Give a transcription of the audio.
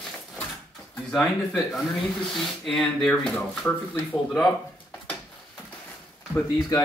Designed to fit underneath the seat, and there we go. Perfectly folded up. Put these guys